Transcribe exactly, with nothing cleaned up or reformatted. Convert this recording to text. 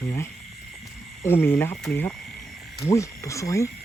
มีไหม โอ้มีนะครับมีครับ อุ้ยตัวสวย